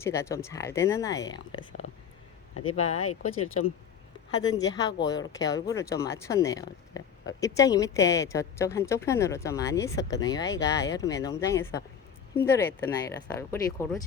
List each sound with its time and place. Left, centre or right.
0.0 s speech: centre
2.8 s speech: left
4.4 s speech: centre